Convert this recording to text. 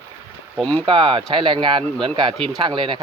ผมก็ใช้แรงงานเหมือนกับทีมช่างเลยนะครับ